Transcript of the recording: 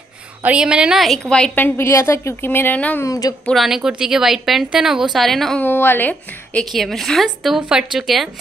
और ये मैंने ना एक वाइट पैंट भी लिया था, क्योंकि मेरे ना जो पुराने कुर्ती के वाइट पैंट थे ना वो सारे ना वो वाले एक ही है मेरे पास, तो वो फट चुके हैं।